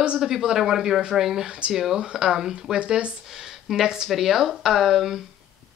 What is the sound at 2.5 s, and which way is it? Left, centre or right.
Speech, right.